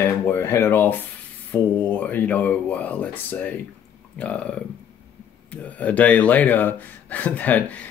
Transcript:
And we're headed off for, let's say a day later, that